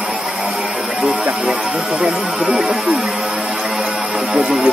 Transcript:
Bocah ya.